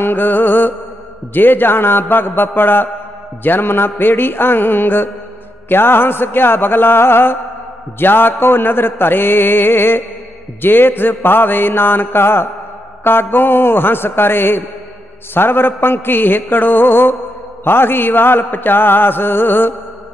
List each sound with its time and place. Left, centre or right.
0.0 s music: left
1.3 s mantra: left
8.0 s mantra: left
13.0 s mantra: left